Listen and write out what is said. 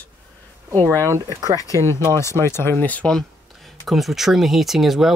All round, a cracking nice motorhome this one. Comes with Truma heating as well.